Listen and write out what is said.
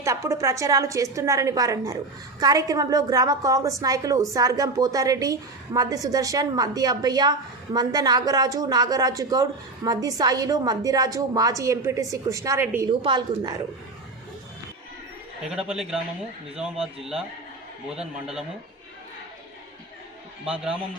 తప్పుడు ప్రచారాలు చేస్తున్నారని వారన్నారు. కార్యక్రమంలో గ్రామ కాంగ్రెస్ నాయకులు సార్గం పోతారెడ్డి, మద్ది సుదర్శన్, మద్ది అబ్బయ్య, మంద నాగరాజు, నాగరాజు గౌడ్, మద్ది సాయిలు, మద్దిరాజు, మాజీ ఎంపీటీసీ కృష్ణారెడ్డిలు పాల్గొన్నారు. పెగడపల్లి గ్రామము, నిజామాబాద్ జిల్లా, బోధన్ మండలము. మా గ్రామంలో.